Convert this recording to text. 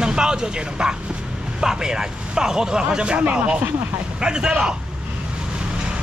2包就一个200，180来，100块就好，我啥物100块？来一只无？